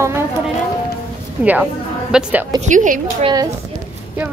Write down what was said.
Want me to put it in? Yeah, but still. If you hate me for this, you're